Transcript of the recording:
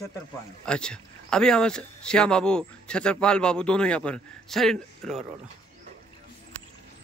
छतरपाल। अच्छा, अभी हम श्याम बाबू, छतरपाल बाबू दोनों यहाँ पर। सर रो रो रो।